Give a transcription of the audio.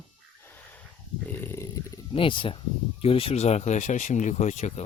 Neyse. Görüşürüz arkadaşlar. Şimdilik hoşçakalın.